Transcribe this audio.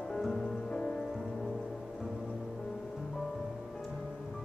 (no speech)